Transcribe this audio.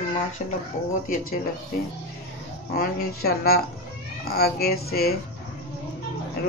माशाल्लाह बहुत ही अच्छे लगते हैं। और इंशाल्लाह आगे से।